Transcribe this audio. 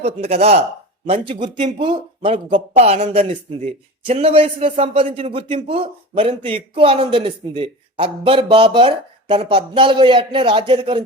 పోతుంది కదా. మంచి గుర్తింపు మనకు గొప్ప ఆనందాన్ని ఇస్తుంది. చిన్న వయసులో సంపాదించిన గుర్తింపు మరింత ఎక్కువ ఆనందాన్ని ఇస్తుంది. అక్బర్ బాబర్ తన 14వ ఏటనే రాజ్యాధికారం.